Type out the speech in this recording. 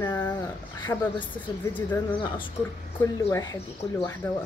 أنا حابة بس في الفيديو ده ان أنا اشكر كل واحد وكل واحدة.